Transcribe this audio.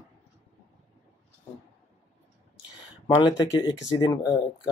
मान लेते हैं कि किसी दिन।